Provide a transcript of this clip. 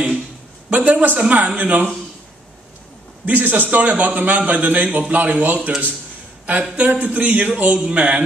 But there was a man, this is a story about a man by the name of Larry Walters, a 33-year-old man.